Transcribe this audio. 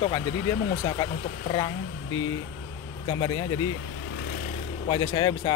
Kan. Jadi dia mengusahakan untuk terang di gambarnya, jadi wajah saya bisa.